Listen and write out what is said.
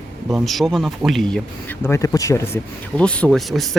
Бланшована в олії. Давайте по черзі. Лосось, ось це.